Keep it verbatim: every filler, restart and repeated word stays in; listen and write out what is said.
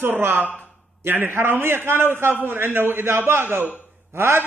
السراق، يعني الحرامية كانوا يخافون أنه إذا باقوا هذه.